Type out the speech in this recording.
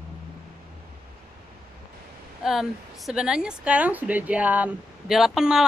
Sebenarnya sekarang sudah jam 8 malam.